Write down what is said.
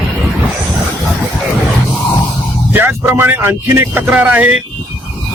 त्याचप्रमाणे आणखीन एक तक्रार आहे.